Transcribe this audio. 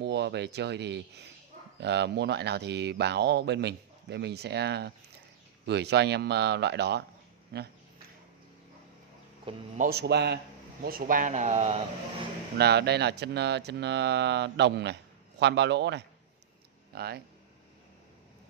Mua về chơi thì mua loại nào thì báo bên mình sẽ gửi cho anh em loại đó nhé. Còn mẫu số 3, mẫu số 3 là đây là chân đồng này, khoan ba lỗ này. Đấy.